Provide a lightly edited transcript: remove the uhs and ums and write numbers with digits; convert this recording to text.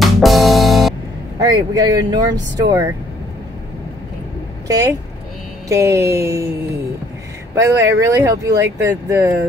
All right, we gotta go to Norm's store. Okay? Okay. By the way, I really hope you like the